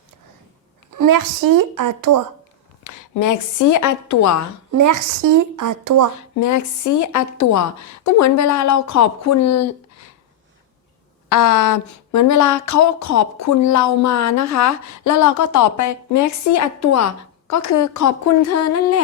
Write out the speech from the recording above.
Merci à toi. Merci à toi. Merci à toi. Merci à toi ก็เหมือนเวลาเราขอบคุณเหมือนเวลาเขาขอบคุณเรามานะคะ แล้วเราก็ตอบไป Merci à toi ก็คือขอบคุณเธอนั่นแหละ